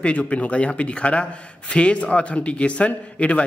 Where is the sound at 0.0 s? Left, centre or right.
Left.